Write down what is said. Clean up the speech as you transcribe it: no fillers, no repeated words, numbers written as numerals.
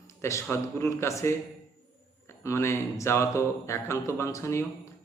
তাই সদ্গুরুর কাছে মানে যাওয়া তো একান্ত বাঞ্ছনীয়।